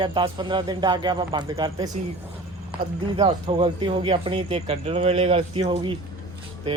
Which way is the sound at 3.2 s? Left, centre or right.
Centre.